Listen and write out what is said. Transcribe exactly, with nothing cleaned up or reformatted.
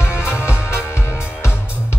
(no speech)